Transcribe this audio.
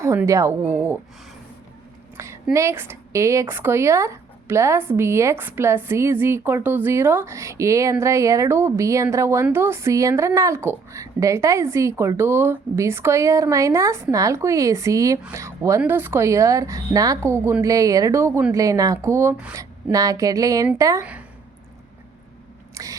ಹೊಂದ್ಯಾವು. Next, a x square plus b x plus c is equal to 0. A ಅಂದ್ರೆ 2, B ಅಂದ್ರೆ 1, C ಅಂದ್ರೆ 4. Delta is equal to b square minus 4 ac. ಒಂದು square, ನಾಲ್ಕು ಗುಂಡ್ಲೆ ಎರಡು ಗುಂಡ್ಲೆ ನಾಲ್ಕು, ನಾಲ್ಕೆಡ್ಲೆ ಎಂಟ.